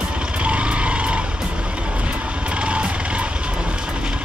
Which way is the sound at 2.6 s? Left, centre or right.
Right.